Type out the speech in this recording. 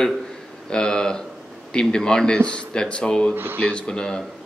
Team demand is, that's how the player is gonna.